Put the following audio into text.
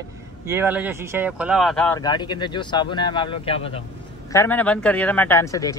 ये वाला जो शीशा ये खुला हुआ था और गाड़ी के अंदर जो साबुन है मैं आप लोग क्या बताऊँ। खैर मैंने बंद कर दिया था, मैं टाइम से देख।